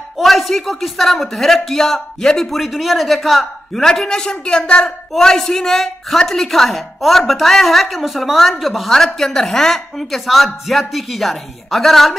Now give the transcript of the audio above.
OIC को किस तरह मुतहर्रिक किया, यह भी पूरी दुनिया ने देखा। यूनाइटेड नेशन के अंदर OIC ने खत लिखा है और बताया है कि मुसलमान जो भारत के अंदर हैं उनके साथ ज्यादती की जा रही है। अगर आलमी